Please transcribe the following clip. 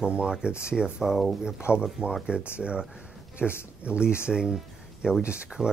Markets, CFO, public markets, just leasing. We just